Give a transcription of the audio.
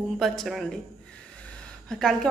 ঘুম পাচ্ছে মেনলি। আর কালকে।